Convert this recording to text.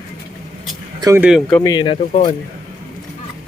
เครื่องดื่มก็มีนะทุกคน